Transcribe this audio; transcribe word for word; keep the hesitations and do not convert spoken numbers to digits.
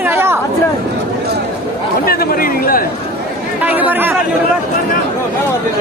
ஐயா. இங்க பாருங்க.